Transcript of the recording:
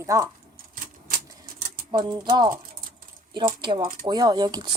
먼저 이렇게 왔고요. 여기.